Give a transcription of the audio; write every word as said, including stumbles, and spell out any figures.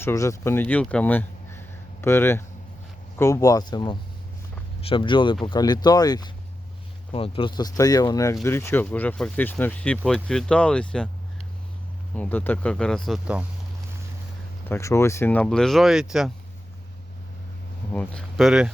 Що вже з понеділка ми перековбасимо. Ще бджоли поки літають. От, просто стає воно як дрючок, вже фактично всі поцвіталися. От така красота. Так що осінь наближається. От. Пере...